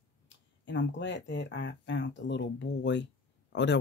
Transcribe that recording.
And I'm glad that I found the little boy. Oh, that